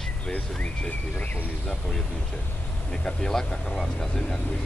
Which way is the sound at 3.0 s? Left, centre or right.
Centre.